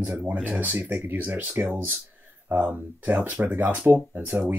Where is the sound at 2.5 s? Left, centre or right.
Right.